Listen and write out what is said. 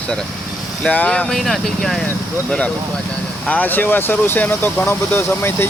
સરસ. એટલે આ 2 મહિના થઈ ગયા યાર રોટલી બરાબર. દઉં છું આ દાદા. આ સેવા શરૂ છે એનો તો ઘણો બધો સમય થઈ.